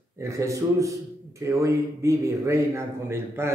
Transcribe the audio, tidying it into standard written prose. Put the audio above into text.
El Jesús que hoy vive y reina con el Padre.